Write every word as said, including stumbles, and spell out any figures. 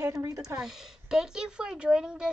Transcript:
Ahead and read the card. Thank you for joining this.